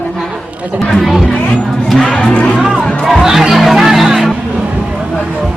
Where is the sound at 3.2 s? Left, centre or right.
Centre.